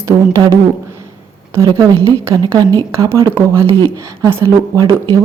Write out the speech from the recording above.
ఉంటాడు. త్వరగా వెళ్ళి కనకాన్ని కాపాడుకోవాలి. అసలు వాడు ఎవరు?